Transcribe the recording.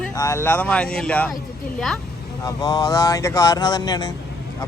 അല്ലാതെ മഴഞ്ഞില്ല. വായിച്ചിട്ടില്ല. അപ്പൊ അതാ അതിന്റെ കാരണം തന്നെയാണ്.